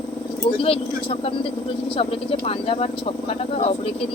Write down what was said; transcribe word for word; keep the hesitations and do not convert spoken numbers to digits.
বৌদিভাই ludo ছক্কার মধ্যে দুটো জিনিস অফ রেখেছে, পাঞ্জাব আর ছক্কাটাকে অফ রেখে।